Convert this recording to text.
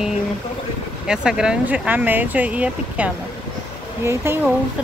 Essa grande, a média e a pequena. E aí tem outra.